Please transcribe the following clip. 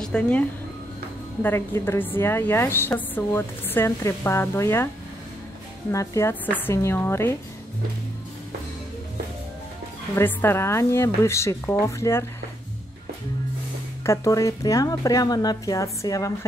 Граждане, дорогие друзья, я сейчас вот в центре Падуя, на Пьяцца Синьори, в ресторане «Бывший Кофлер», который прямо-прямо на пьяце. Я вам